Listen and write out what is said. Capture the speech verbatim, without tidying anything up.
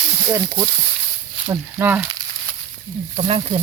เอิ้นขุด มันเนาะ กำลังขึ้น